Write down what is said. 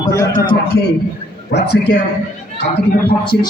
Once again, kangkitiba Phakching.